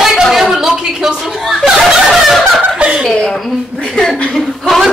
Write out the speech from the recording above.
Like, I would low-key kill someone. Okay. Who